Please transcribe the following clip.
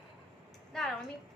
দাঁড়াও, আমি।